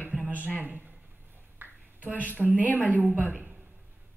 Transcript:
Prema ženi, to je što nema ljubavi.